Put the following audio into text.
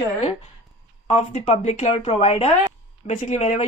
Of the public cloud provider. Basically, wherever